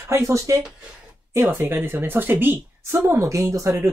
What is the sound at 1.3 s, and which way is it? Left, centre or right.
Speech, right.